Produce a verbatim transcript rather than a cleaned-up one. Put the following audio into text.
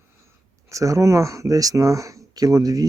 Це грона десь на кіло.